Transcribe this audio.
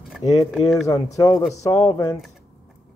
It is until the solvent